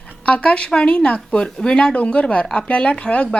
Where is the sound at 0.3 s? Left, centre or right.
Left.